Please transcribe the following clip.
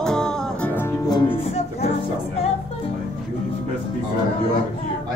He told me it's the best sound ever. Like, it's the best speaker you ever hear.